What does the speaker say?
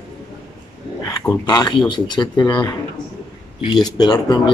Contagios, etcétera, y esperar también.